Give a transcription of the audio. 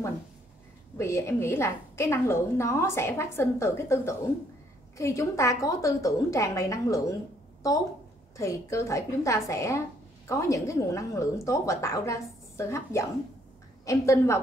Mình. Vì em nghĩ là cái năng lượng nó sẽ phát sinh từ cái tư tưởng. Khi chúng ta có tư tưởng tràn đầy năng lượng tốt thì cơ thể của chúng ta sẽ có những cái nguồn năng lượng tốt và tạo ra sự hấp dẫn. Em tin vào.